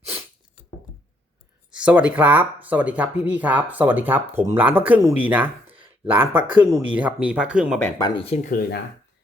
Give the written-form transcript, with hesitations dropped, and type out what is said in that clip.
สวัสดีครับ สวัสดีครับพี่ๆครับ สวัสดีครับ ผมร้านพระเครื่องลุงดีนะ ร้านพระเครื่องลุงดีนะครับ มีพระเครื่องมาแบ่งปันอีกเช่นเคยนะ